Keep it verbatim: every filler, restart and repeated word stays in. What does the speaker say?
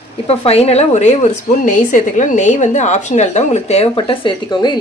இப்போ ஃபைனலாக ஒரே ஒரு ஸ்பூன் நெய் சேர்த்துக்கலாம். நெய் வந்து ஆப்ஷனல் தான், உங்களுக்கு தேவைப்பட்டால் சேர்த்திக்கோங்க.